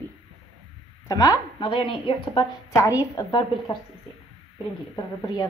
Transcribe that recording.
تمام؟ هذا يعني يعتبر تعريف الضرب الكارتيزي بالرياضيات.